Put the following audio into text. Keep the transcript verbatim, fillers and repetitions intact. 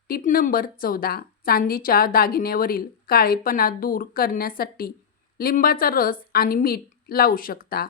टीप number चौदा, चांदीच्या दागिन्यावरील काळेपणा दूर करण्यासाठी लिंबाचा रस आणि मीठ लावू शकता.